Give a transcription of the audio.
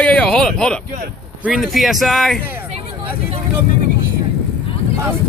Yo, hold up, hold up. Reading the PSI.